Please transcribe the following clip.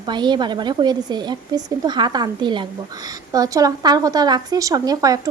ভাইয়ে বারে বারে কইয়ে দিছে এক পিস কিন্তু হাত আনতেই লাগবো। তো চলো তার কথা রাখছি, সঙ্গে কয়েকটু।